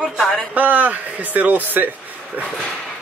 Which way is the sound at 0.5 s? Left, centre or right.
Right.